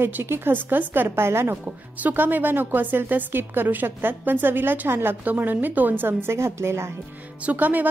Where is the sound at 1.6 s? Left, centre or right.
Right.